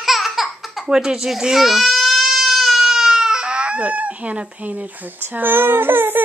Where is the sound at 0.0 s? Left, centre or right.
Centre.